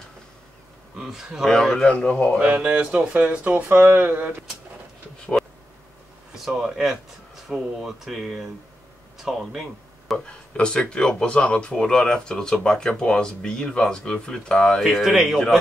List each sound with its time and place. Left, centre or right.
0.9 s speech: centre
1.5 s speech: centre
1.9 s speech: left
2.4 s speech: centre
5.4 s a sound: centre
6.3 s speech: centre
10.1 s speech: centre
14.8 s speech: centre